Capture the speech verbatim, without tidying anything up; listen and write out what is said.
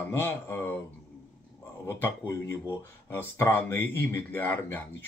Она, вот такое у него странное имя для армян.